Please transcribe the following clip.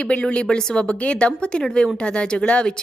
ಬೆಳ್ಳುಳ್ಳಿ ಬಳಸುವ ಬಗ್ಗೆ ದಂಪತಿ ನಡುವೆ ಉಂಟಾದ ಜಗಳ.